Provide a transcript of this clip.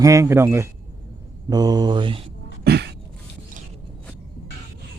แฮงพี่น้องเอ้ย โดย